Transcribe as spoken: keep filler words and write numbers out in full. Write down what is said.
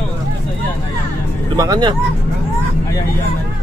Dimakannya.